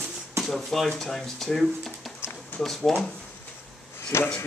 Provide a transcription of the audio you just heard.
So 5 times 2 plus 1. So that's